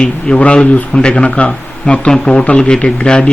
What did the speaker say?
వివరాలు చూసుకుంటే కనుక మొత్తం టోటల్గా అయితే.